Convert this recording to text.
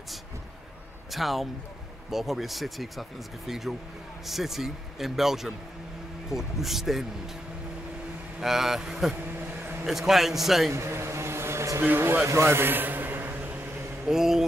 Town, well, probably a city, because I think there's a cathedral, city in Belgium called Oostende. It's quite insane to do all that driving all